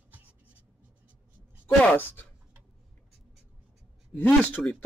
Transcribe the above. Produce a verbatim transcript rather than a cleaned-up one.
Cost. History.